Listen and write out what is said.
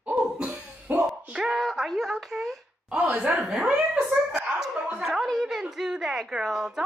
Ooh. Girl, are you okay? Oh, is that a variant or something? I don't know what's happening. Don't even do that, girl. Don't.